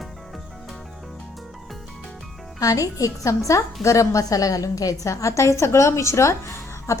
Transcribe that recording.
आणि 1 चमचा गरम मसाला घालून घ्यायचा. आता हे सगळं मिश्रण.